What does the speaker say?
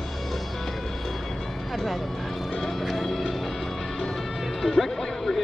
I'd rather not. Directly overhead.